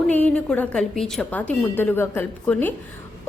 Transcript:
నెయ్యిని కూడా కలిపి చపాతీ ముద్దలుగా కలుపుకొని.